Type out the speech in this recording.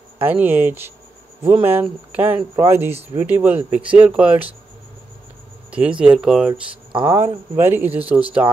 Any age, woman can try these beautiful pixie haircuts. These haircuts are very easy to style.